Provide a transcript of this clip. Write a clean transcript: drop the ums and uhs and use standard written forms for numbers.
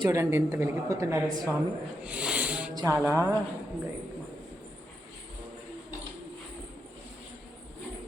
చూడండి ఎంత వెలిగిపోతున్నారు స్వామి, చాలా గ్రేట్.